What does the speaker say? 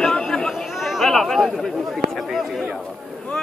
पीछे।